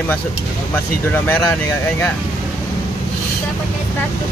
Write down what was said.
Masuk masih zona merah nih, Kak, Kak. Kita pakai sepatu.